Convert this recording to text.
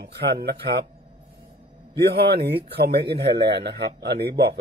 คัญนะครับ ยี่ห้อนี้เขา make in Thailand นะครับ อันนี้บอก